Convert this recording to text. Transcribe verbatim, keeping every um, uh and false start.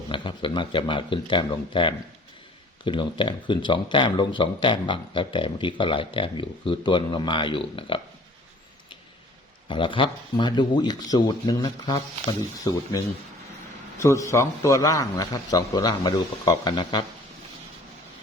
นะครับ ส่วนมากจะมาขึ้นแต้มลงแต้ม ขึ้นลงแต้มขึ้นสองแต้มลงสองแต้มบ้างแล้วแต่บางทีก็หลายแต้มอยู่ คือตัวนึงมาอยู่นะครับ เอาละครับ มาดูอีกสูตรหนึ่งนะครับ มาดูอีกสูตรหนึ่ง สูตรสองตัวล่างนะครับสองตัวล่างมาดูประกอบกันนะครับ